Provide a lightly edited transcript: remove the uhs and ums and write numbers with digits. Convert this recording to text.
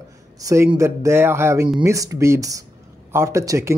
saying that they are having missed beats after checking.